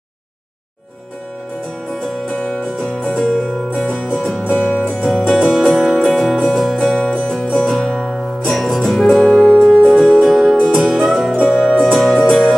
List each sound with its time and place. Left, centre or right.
1.9 s music: centre